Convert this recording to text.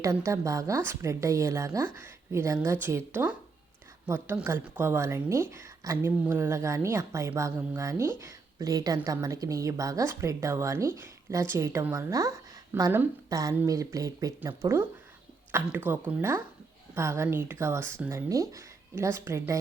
అంతా బాగా స్ప్రెడ్ అయ్యేలాగా విధంగా చేత్తో మొత్తం కలుపుకోవాలండి. అన్ని మూలలు కానీ ఆ పై భాగం కానీ ప్లేట్ అంతా మనకి నెయ్యి బాగా స్ప్రెడ్ అవ్వాలి. ఇలా చేయటం వల్ల మనం ప్యాన్ మీద ప్లేట్ పెట్టినప్పుడు అంటుకోకుండా బాగా నీట్గా వస్తుందండి. ఇలా స్ప్రెడ్.